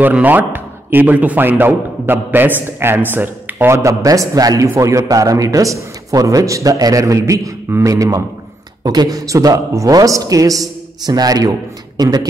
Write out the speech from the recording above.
Are not able to find out the best answer or the best value for your parameters for which the error will be minimum. Okay, so the worst case scenario in the